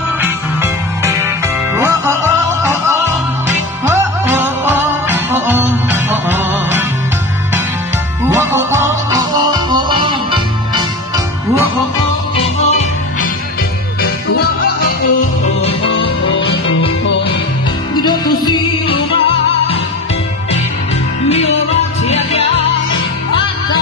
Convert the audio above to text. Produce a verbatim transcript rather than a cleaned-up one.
Oh, oh, oh, oh, oh, oh, oh, oh, oh, oh. Oh, oh, oh, oh, oh, oh, oh, oh, oh, oh, oh, oh. Kdo tu sílu má, milovat jak já.